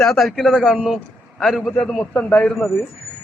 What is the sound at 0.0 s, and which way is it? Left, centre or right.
A man's voice, centre.